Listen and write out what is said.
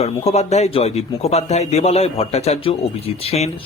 Mukhopadhyay, Joydeep Mukhopadhyay, Debaloy Bhattacharya, Abhijit Sen.